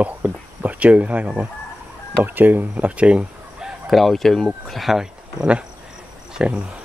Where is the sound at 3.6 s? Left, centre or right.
Centre.